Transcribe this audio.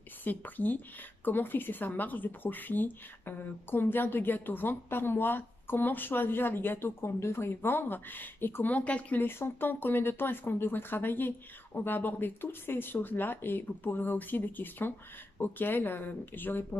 ses prix, comment fixer sa marge de profit, combien de gâteaux vendre par mois, comment choisir les gâteaux qu'on devrait vendre et comment calculer son temps, combien de temps est-ce qu'on devrait travailler. On va aborder toutes ces choses-là et vous poserez aussi des questions auxquelles je répondrai.